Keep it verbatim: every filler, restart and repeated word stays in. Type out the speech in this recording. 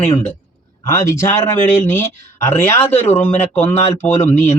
ആ വിചാരണ വേളയിൽ നീ അറിയാതെ ഒരു ഉറുമ്പിനെ കൊന്നാൽ പോലും നീ.